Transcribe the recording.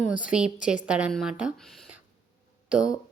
Sweep చేస్తాడనమాట. So.